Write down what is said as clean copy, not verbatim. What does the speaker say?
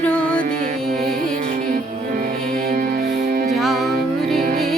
দেশি মেঘ যাও রে।